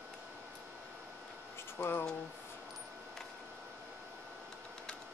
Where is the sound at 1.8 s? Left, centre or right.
Left.